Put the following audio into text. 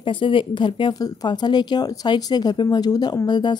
पैसे घर पे आप फालसा लेके और सारी चीज़ें घर पे मौजूद है और मज़ेदार।